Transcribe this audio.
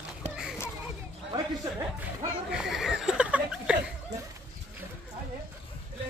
अरे किशन है।